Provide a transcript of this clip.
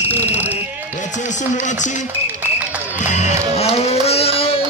What's.